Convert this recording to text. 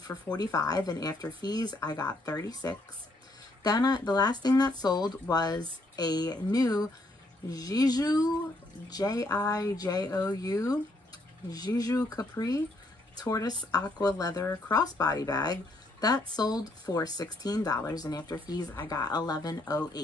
For $45, and after fees, I got $36. Then the last thing that sold was a new Jijou, Jijou, Jijou Capri Tortoise Aqua Leather Crossbody Bag. That sold for $16, and after fees, I got $11.08.